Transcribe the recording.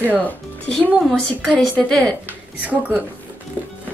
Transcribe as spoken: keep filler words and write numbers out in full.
よ。紐もしっかりしててすごく。